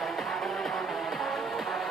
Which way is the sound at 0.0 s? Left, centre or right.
Centre.